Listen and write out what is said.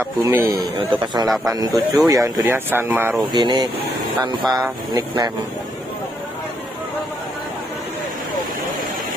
Bumi. Untuk 087 yang dunia Sanmaru kini tanpa nickname.